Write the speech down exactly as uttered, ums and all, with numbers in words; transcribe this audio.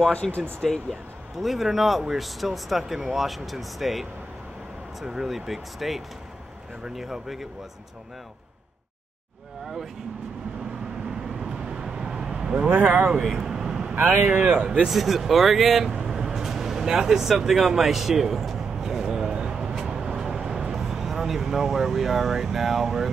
Washington State yet. Believe it or not, we're still stuck in Washington State. It's a really big state. Never knew how big it was until now. Where are we? Where are we? I don't even know. This is Oregon. Now there's something on my shoe. Uh, I don't even know where we are right now. We're in